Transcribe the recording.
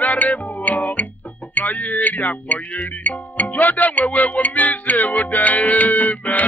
Rẹ vwọ, nọ yeri akpọ yeri. Jodẹ wẹwẹ wo mi ze vwo dẹ e mẹ.